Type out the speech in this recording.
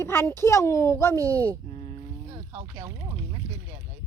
พันธุ์เขี้ยวงูก็มี เออเขาแขวงูนี่มันเป็นแบบไหน